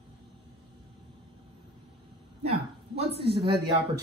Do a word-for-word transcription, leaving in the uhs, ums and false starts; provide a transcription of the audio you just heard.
Now, once these have had the opportunity